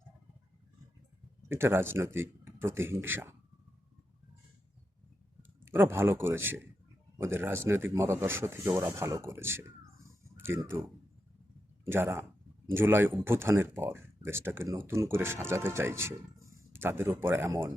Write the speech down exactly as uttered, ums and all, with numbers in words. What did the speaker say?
এটা রাজনৈতিক প্রতিহিংসা। ওরা ভালো করেছে, ওদের রাজনৈতিক মতাদর্শ থেকে ওরা ভালো করেছে, কিন্তু যারা জুলাই অভ্যুত্থানের পর দেশটাকে নতুন করে সাজাতে চাইছে তাদের উপর এমন।